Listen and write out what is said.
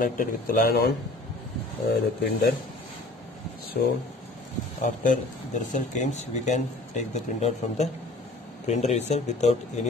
Connected with LAN on the printer. So after the result comes, we can take the printout from the printer itself without any.